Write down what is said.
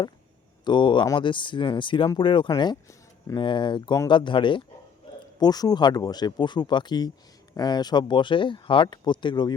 তো আমাদের শ্রীরামপুরের ওখানে গঙ্গার ধারে পশু হাট বসে, পশু পাখি সব বসে হাট প্রত্যেক রবিবার।